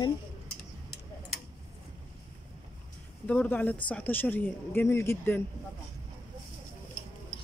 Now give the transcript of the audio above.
ده برضو على 19 ريال، جميل جدا.